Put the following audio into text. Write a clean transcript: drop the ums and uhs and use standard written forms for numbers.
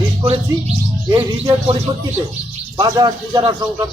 Writ করেছি। এই রিটের পরিপ্রেক্ষিতে বাজার ইজারা সংক্রান্ত।